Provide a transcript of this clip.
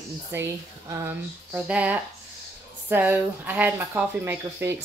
And see for that. So I had my coffee maker fixed.